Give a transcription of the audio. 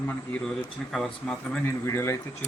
మనకి ఈ రోజు వచ్చిన కలర్స్ మాత్రమే నేను వీడియోలో అయితే.